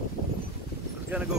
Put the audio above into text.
I was gonna go